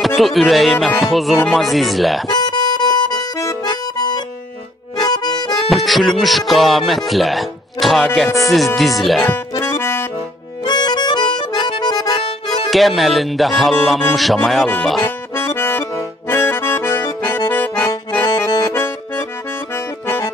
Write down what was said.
Qopdu ürəyimə pozulmaz izlə. Bükülmüş qamətlə, taqətsiz dizlə. Qəm əlində hallanmışam ay Allah.